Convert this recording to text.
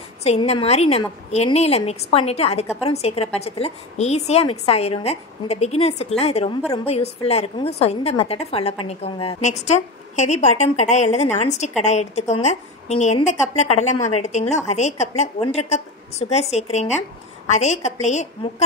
So இந்த மாதிரி நம்ம எண்ணெயில் மிக்ஸ் பண்ணிவிட்டு அதுக்கப்புறம் சேர்க்குற பட்சத்தில் ஈஸியாக மிக்ஸ் ஆயிருங்க. இந்த பிகினர்ஸுக்கெலாம் இது ரொம்ப ரொம்ப யூஸ்ஃபுல்லாக இருக்குங்க. ஸோ இந்த மெத்தடை ஃபாலோ பண்ணிக்கோங்க. Next heavy bottom கடாய் அல்லது நான்ஸ்டிக் கடாய் எடுத்துக்கோங்க. நீங்கள் எந்த கப்பில் கடலை மாவு எடுத்தீங்களோ அதே கப்பில் 1.5 கப் சுகர் சேர்க்குறீங்க. அதே கப்லேயே 3/4